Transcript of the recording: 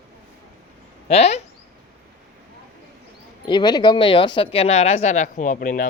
હે, એ ભલે ગમે એ હર્ષદ કે ના રાજા રાખવું આપણી નામ.